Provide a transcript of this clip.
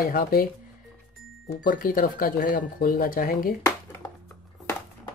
यहाँ पे ऊपर की तरफ का जो है हम खोलना चाहेंगे।